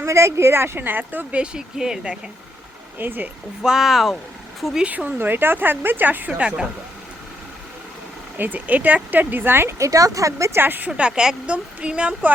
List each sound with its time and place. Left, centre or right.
0.0 s speech: right
0.8 s speech: right
1.4 s speech: centre
3.0 s speech: right
3.6 s speech: centre
4.9 s speech: right
5.1 s speech: right
8.4 s speech: right
9.1 s speech: right
9.7 s speech: right
10.6 s speech: right
10.8 s speech: right